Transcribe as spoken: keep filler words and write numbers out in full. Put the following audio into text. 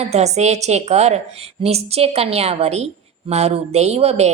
ધસે છે કર નિશ્ચય કન્યા વરી, મારું દૈવ.